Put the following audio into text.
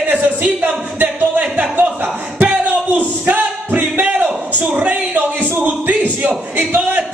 Necesitan de todas estas cosas. Pero buscad primero su reino y su justicia, y todas estas